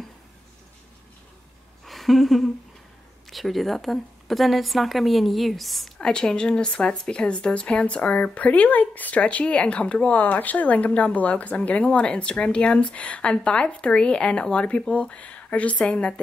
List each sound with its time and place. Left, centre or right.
1.9 s a sound: centre
3.3 s a woman's voice: centre
5.9 s a sound: centre
6.2 s speech: left
9.2 s speech: left
10.2 s speech: left